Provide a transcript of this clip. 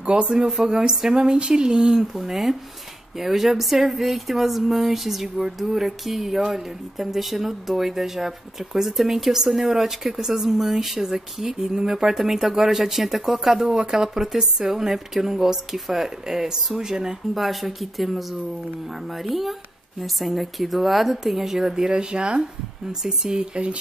Gosto do meu fogão extremamente limpo, né? E aí eu já observei que tem umas manchas de gordura aqui, olha, e tá me deixando doida já. Outra coisa também que eu sou neurótica com essas manchas aqui. E no meu apartamento agora eu já tinha até colocado aquela proteção, né? Porque eu não gosto que suja, né? Embaixo aqui temos um armarinho, né? Saindo aqui do lado tem a geladeira já. Não sei se a gente